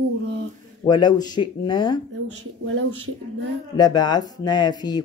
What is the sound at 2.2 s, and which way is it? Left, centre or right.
Speech, right.